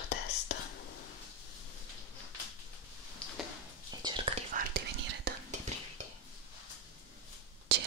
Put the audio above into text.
Testa e cerco di farti venire tanti brividi.